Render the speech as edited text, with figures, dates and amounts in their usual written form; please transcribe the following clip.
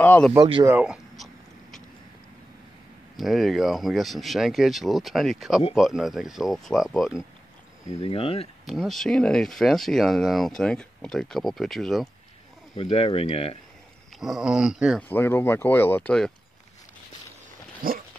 Oh, the bugs are out. There you go. We got some shankage, a little tiny cup button. I think it's a little flat button. Anything on it? I'm not seeing any fancy on it, I don't think. I'll take a couple pictures though. Where'd that ring at? Here, fling it over my coil, I'll tell you.